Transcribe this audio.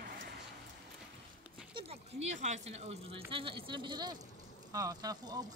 نیه خواستن اوج بزنی. ایسنه بجره؟ ها، تا خو او.